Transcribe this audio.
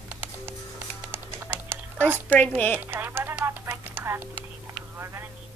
Like just I was pregnant. Tell your brother not to break the crafting table, because we're gonna need.